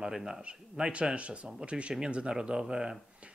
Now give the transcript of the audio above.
marynarzy. Najczęstsze są oczywiście międzynarodowe,